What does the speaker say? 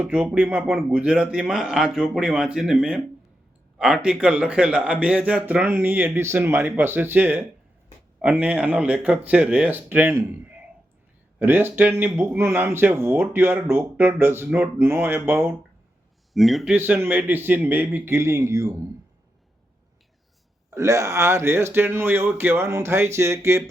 ચોપડીમાં પણ ગુજરાતીમાં આ ચોપડી વાંચીને મેં આર્ટિકલ લખેલા. આ 2003ની એડિશન મારી પાસે છે અને આનો લેખક છે રે સ્ટ્રેન. રે સ્ટ્રેનની બુકનું નામ છે "What Your Doctor Does Not Know About Nutrition Medicine May Be Killing You". એટલે આ રે સ્ટ્રેનનું એવું કહેવાનું થાય છે કે.